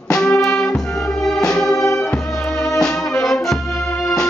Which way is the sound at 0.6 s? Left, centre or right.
Centre.